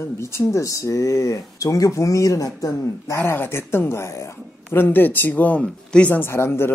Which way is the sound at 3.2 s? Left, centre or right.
Left.